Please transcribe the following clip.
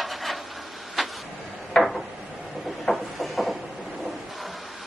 (no speech)